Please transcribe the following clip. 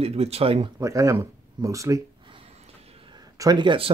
With time, like I am mostly, trying to get